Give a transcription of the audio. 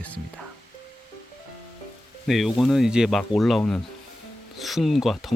됐습니다. 네, 요거는 이제 막 올라오는 순과.